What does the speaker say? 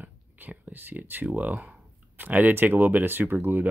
Can't really see it too well. I did take a little bit of super glue though.